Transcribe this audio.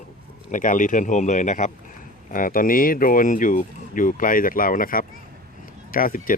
ในการ Return Home เลยนะครับ ตอนนี้โดรนอยู่ไกลจากเรานะครับ 97